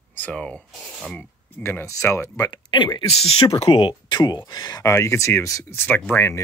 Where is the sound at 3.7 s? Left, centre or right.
Left.